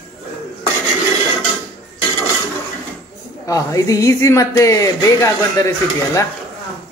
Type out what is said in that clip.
ಇದು ಈಸಿ ಮತ್ತೆ ಬೇಗ ಆಗುವಂಥ ರೆಸಿಪಿ ಅಲ್ಲ.